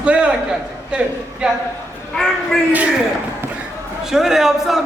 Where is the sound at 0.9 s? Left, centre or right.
Centre.